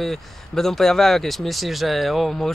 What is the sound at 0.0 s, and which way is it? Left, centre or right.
Speech, centre.